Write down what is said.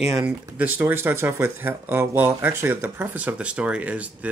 And the story starts off with, well, actually, the preface of the story is